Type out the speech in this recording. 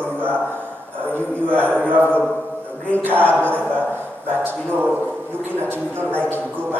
You have your green card, whatever, but looking at you, we don't like you, go back.